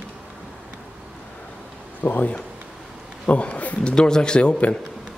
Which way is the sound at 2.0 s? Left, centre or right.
Left.